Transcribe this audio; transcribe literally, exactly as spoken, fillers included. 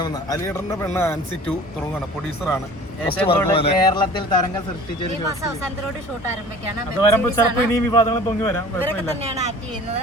അലിയേട്ടന്റെ പെണ്ണ് ആൻസി ടു തുടങ്ങുകയാണ്, പ്രൊഡ്യൂസറാണ്. First work പോലെ. കേരളത്തിൽ തരംഗം സൃഷ്ടിച്ചൊരു ഈ മാസം അവസാനത്തോട് ഷൂട്ട് ആരംഭിക്കുകയാണ്. അത് വരുമ്പോ ചിലപ്പോ ഇനിയും വിവാദങ്ങൾ പൊങ്ങി വരാം, കുഴപ്പമില്ല. ഇവരൊക്കെ തന്നെയാണ് ആക്ട് ചെയ്യുന്നത്.